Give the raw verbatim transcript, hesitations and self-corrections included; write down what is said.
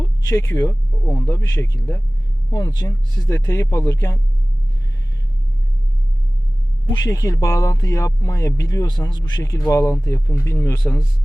Çekiyor onda bir şekilde. Onun için siz de teyip alırken bu şekil bağlantı yapmayı biliyorsanız bu şekil bağlantı yapın. Bilmiyorsanız.